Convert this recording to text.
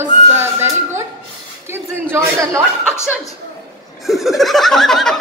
Very good. Kids enjoyed a lot. Akshaj!